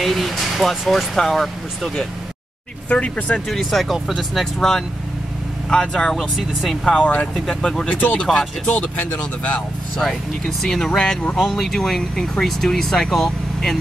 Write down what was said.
80 plus horsepower, we're still good. 30% duty cycle for this next run. Odds are we'll see the same power. I think that, but we're just going to be cautious. It's all dependent on the valve. So. Right, and you can see in the red, we're only doing increased duty cycle in